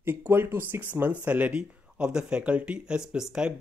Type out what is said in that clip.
Equal to 6 months salary of the faculty as prescribed.